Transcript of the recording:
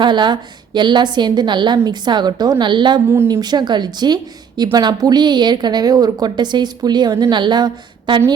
மசாலா எல்லாம் சேர்ந்து நல்லா மிக்ஸ் ஆகட்டும். நல்லா 3 நிமிஷம் கழித்து இப்போ நான் புளியை ஏற்கனவே ஒரு கொட்டை சைஸ் புளியை வந்து நல்லா தண்ணி.